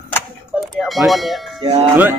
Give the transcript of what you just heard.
Balik ya, Wawan ya. Siap.